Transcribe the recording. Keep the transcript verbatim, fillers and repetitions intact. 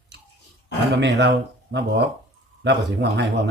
มันว่าแม่เรามาบอกเราก็สิห่วงให้ห่วง